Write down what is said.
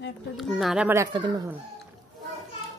না রে, আমার একটা দিন হবে না।